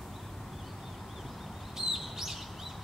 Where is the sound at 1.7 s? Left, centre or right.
Centre.